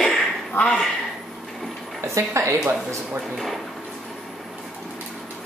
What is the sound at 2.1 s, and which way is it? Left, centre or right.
Speech, right.